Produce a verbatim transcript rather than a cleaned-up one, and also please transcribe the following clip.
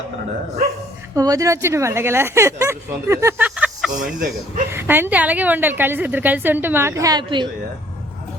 వదిన వచ్చిండు మళ్ళీ కదా. అంతే, అలాగే ఉండాలి కలిసి, ఇద్దరు కలిసి ఉంటే మాకు హ్యాపీ.